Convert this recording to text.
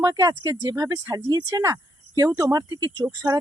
তোমাকে আজকে যেভাবে সাজিয়েছে না, কেউ তোমার থেকে চোখ সরাতে।